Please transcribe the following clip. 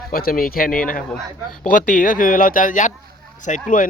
ก็จะมีแค่นี้นะครับผม ปกติก็คือเราจะยัดใส่กล้วย